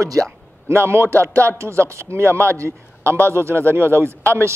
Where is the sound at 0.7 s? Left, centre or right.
Right.